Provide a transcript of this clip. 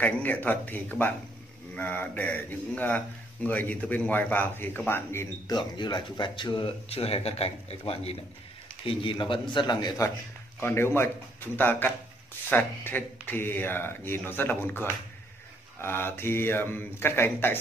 Cánh nghệ thuật thì các bạn để những người nhìn từ bên ngoài vào thì các bạn nhìn tưởng như là chú vẹt chưa hề cắt cánh. Đấy, các bạn nhìn đấy, thì nhìn nó vẫn rất là nghệ thuật. Còn nếu mà chúng ta cắt sạch hết thì nhìn nó rất là buồn cười. Cắt cánh tại.